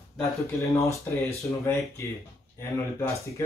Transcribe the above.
Dato che le nostre sono vecchie e hanno le plastiche.